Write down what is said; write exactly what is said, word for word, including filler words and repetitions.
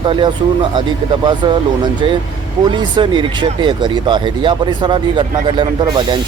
आले असून अधिक तपास लोणंदचे पोलीस निरीक्षक हे करीत आहेत. या परिसरात ही घटना घडल्यानंतर बघ्यांची.